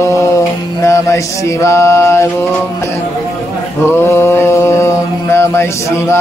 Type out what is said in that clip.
ओम नमः शिवाय. ओम ओम नमः शिवाय.